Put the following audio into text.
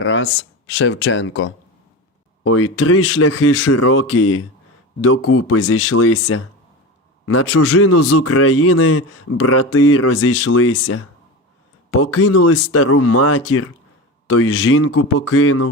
Тарас Шевченко. Ой, три шляхи широкі докупи зійшлися. На чужину з України брати розійшлися. Покинули стару матір, той жінку покинув.